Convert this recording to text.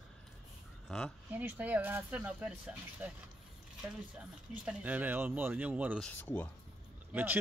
A? Nije ništa jeo, ona crna operisana, što je? Sterilisana, ništa nisu. Ne, njemu mora da se skuva. Većina.